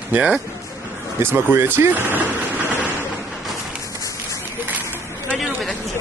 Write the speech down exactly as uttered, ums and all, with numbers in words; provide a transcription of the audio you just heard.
Nie? Nie smakuje ci? Ja nie lubię takich rzeczy.